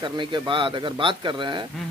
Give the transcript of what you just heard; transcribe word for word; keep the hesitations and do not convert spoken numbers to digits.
करने के बाद अगर बात कर रहे हैं।